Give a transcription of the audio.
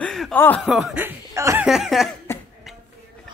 Oh.